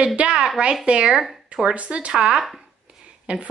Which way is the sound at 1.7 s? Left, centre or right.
Right.